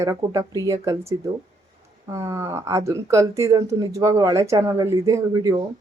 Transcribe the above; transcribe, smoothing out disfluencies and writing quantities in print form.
ಟೆರಕೋಟ ಫ್ರೀಯಾಗಿ ಕಲಿಸಿದ್ದು. ಅದನ್ನು ಕಲ್ತಿದ್ದಂತೂ ನಿಜವಾಗ್ಲೂ ಹಳೆ ಚಾನಲಲ್ಲಿ ಇದೆ ವಿಡಿಯೋ.